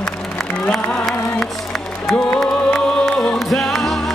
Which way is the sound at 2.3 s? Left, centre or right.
Centre.